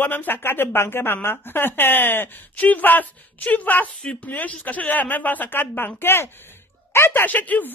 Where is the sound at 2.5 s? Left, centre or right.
Left.